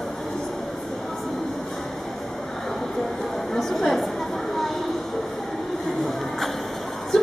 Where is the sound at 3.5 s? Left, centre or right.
Centre.